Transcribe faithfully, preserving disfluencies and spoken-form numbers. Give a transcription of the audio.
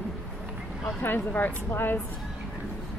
All kinds of art supplies.